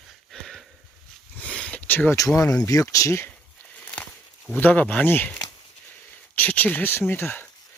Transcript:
제가 좋아하는 미역치 오다가 많이 채취를 했습니다.